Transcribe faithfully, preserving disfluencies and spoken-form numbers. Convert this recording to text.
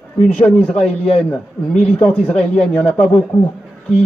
Une jeune Israélienne, une militante israélienne, il n'y en a pas beaucoup, qui